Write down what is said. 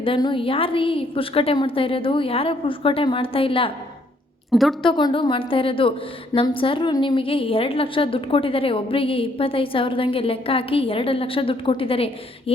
ಇದನ್ನು ಯಾರೀ ಪುಷ್ಕಟೆ ಮಾಡ್ತಾ ಇರೋದು? ಯಾರೂ ಪುಷ್ಕಟೆ ಮಾಡ್ತಾ ಇಲ್ಲ, ದುಡ್ಡು ತೊಗೊಂಡು ಮಾಡ್ತಾ ಇರೋದು. ನಮ್ಮ ಸರ್ ನಿಮಗೆ 2 ಲಕ್ಷ ದುಡ್ಡು ಕೊಟ್ಟಿದ್ದಾರೆ. ಒಬ್ಬರಿಗೆ 25,000ದಂಗೆ ಲೆಕ್ಕ ಹಾಕಿ 2 ಲಕ್ಷ ದುಡ್ಡು ಕೊಟ್ಟಿದ್ದಾರೆ.